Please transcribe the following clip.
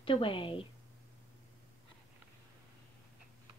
Away.